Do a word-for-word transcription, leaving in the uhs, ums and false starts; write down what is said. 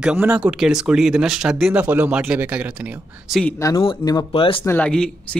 ಗಮನ ಕೊಟ್ಟು ಕೇಳಿಸ್ಕೊಳ್ಳಿ, ಇದನ್ನು ಶ್ರದ್ಧೆಯಿಂದ ಫಾಲೋ ಮಾಡಲೇಬೇಕಾಗಿರುತ್ತೆ ನೀವು. ಸಿ, ನಾನು ನಿಮ್ಮ ಪರ್ಸ್ನಲ್ ಆಗಿ ಸಿ.